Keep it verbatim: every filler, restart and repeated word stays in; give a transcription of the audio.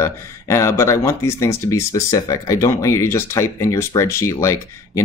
Uh, but I want these things to be specific. I don't want you to just type in your spreadsheet like, you